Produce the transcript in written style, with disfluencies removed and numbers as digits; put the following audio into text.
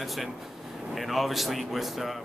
And obviously with